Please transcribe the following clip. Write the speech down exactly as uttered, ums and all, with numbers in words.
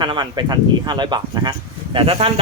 าน้ำมันไปทันที ห้าร้อย บาทนะฮะแต่ถ้าท่าน